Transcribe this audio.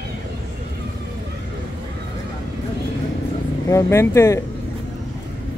Realmente.